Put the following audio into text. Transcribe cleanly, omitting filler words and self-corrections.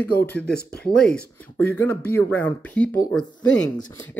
To go to this place where you're going to be around people or things.